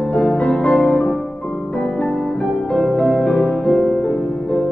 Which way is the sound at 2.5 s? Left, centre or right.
Centre.